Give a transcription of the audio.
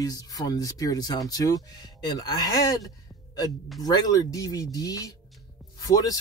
From this period of time too. And I had a regular DVD for this.